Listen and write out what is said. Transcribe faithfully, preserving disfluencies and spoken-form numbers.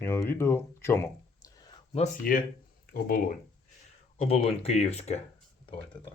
Відео в чому? У нас є оболонь. Оболонь київське. Давайте так.